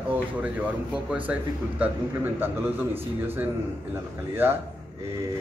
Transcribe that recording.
O sobrellevar un poco esa dificultad implementando los domicilios en la localidad.